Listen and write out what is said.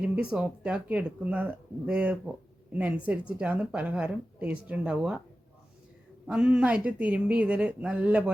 തിരുമ്പി സോഫ്റ്റാക്കി എടുക്കുന്നതിനനുസരിച്ചിട്ടാണ് പലഹാരം ടേസ്റ്റ് ഉണ്ടാവുക. നന്നായിട്ട് തിരുമ്പി ഇതിൽ നല്ല പോലെ.